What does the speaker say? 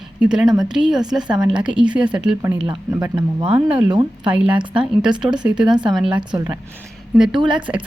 இதில் நம்ம 3 இயர்ஸில் 7 லேக் ஈஸியாக செட்டில் பண்ணிடலாம். பட் நம்ம வாங்கின லோன் 5 லேக்ஸ் தான், இன்ட்ரெஸ்ட்டோடு சேர்த்து தான் 7 லேக்ஸ் சொல்கிறேன். இந்த 2 லேக்ஸ்.